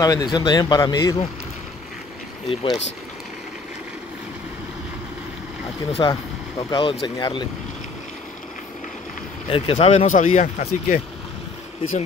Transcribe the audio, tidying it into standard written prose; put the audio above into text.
Una bendición también para mi hijo. Y pues aquí nos ha tocado enseñarle. El que sabe no sabía, así que dice un